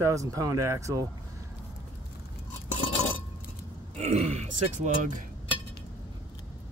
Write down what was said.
1,000 pound axle, 6 lug.